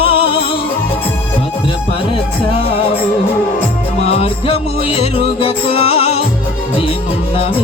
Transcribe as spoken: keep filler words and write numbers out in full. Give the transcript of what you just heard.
భద్రపరచావు. మార్గము ఎరుగక నేనున్న.